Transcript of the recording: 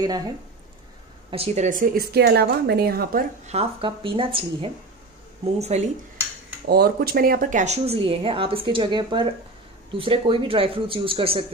देना है अच्छी तरह से। इसके अलावा मैंने यहाँ पर half cup peanuts ली है, मूंगफली, और कुछ मैंने यहाँ पर कैश्यूज लिए हैं। आप इसके जगह पर दूसरे कोई भी dry fruits use कर सकते।